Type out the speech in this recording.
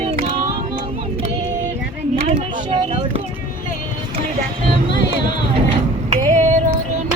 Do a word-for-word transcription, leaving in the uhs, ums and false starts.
நாமமுண்டு மனுஷருக்குள்ளே வல்லமையான வேறொரு.